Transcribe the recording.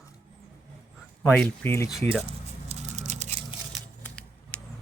മയിൽപ്പീലി ചീര.